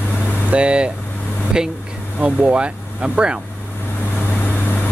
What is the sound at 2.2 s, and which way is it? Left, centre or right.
Speech, right.